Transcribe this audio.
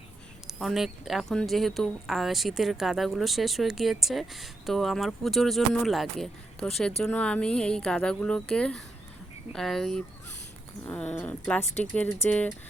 অনেক এখন যেহেতু শীতের গাদাগুলো শেষ হয়ে গিয়েছে, তো আমার পুজোর জন্য লাগে, তো সেজন্য আমি এই গাদাগুলোকে এই প্লাস্টিকের যে।